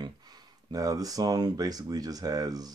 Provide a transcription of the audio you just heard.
Now, this song basically just has